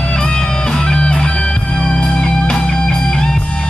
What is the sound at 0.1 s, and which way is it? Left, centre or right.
Music, centre.